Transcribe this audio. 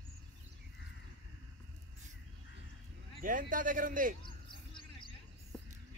జయంత దగ్గర ఉంది.